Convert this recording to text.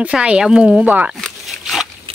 ใส่เอาหมูบ่